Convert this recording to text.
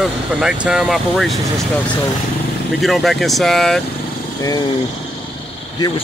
For nighttime operations and stuff. So we get on back inside and get with.